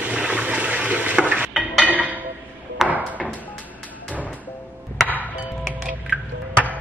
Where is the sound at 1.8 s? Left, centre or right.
Right.